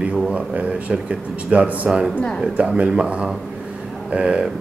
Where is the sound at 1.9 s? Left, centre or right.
Centre.